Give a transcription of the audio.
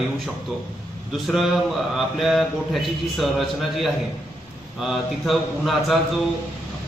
येऊ शकतो. दुसरं, आपल्या गोठ्याची जी संरचना जी आहे, तिथं उन्हाचा जो